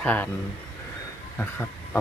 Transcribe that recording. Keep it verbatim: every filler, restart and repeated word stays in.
ทาน นะครับ